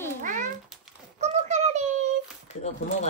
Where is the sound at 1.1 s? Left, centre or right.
Right.